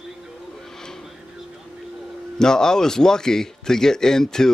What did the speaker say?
Now, I was lucky to get into